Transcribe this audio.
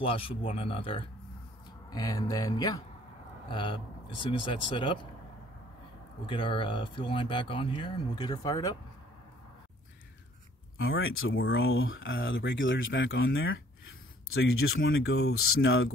Flush with one another. And then, yeah, as soon as that's set up, we'll get our fuel line back on here and we'll get her fired up. All right, so we're all, the regulators back on there. So you just want to go snug.